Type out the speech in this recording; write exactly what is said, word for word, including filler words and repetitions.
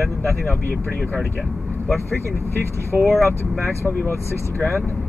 Then I think that'll be a pretty good car to get. But freaking fifty-four up to max, probably about sixty grand.